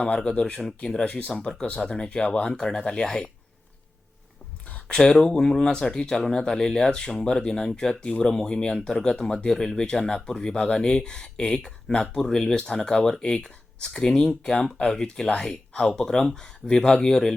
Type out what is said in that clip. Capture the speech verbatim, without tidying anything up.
मार्गदर्शन केंद्राशी संपर्क साधण्याचे आवाहन करण्यात आले आहे. क्षयरोग उन्मूलनासाठी चालवण्यात आलेल्या शंभर दिनांच्या तीव्र मोहिमेअंतर्गत मध्य रेल्वेच्या नागपूर विभागाने एक नागपूर रेल्वे स्थानकावर एक स्क्रीनिंग कॅम्प आयोजित केला आहे. हा उपक्रम विभागीय रेल्वे.